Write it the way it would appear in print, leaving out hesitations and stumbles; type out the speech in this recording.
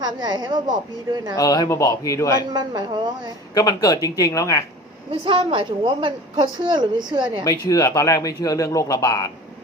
รามใหญ่ให้มาบอกพี่ด้วยนะ เออให้มาบอกพี่ด้วย มันหมายความว่าไง ก็มันเกิดจริง ๆ แล้วไง ไม่ใช่หมายถึงว่ามันเขาเชื่อหรือไม่เชื่อเนี่ย ไม่เชื่อตอนแรกไม่เชื่อเรื่องโรคระบาด